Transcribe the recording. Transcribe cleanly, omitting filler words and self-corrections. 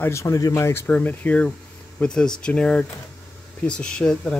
I just want to do my experiment here with this generic piece of shit that I